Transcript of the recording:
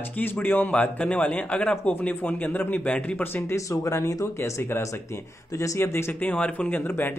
आज की इस वीडियो में हम बात करने वाले हैं, अगर आपको अपने फोन के अंदर अपनी battery percentage show करानी है तो कैसे करा सकते हैं। तो जैसे कि आप देख सकते हैं हमारे फोन के अंदर बैटरी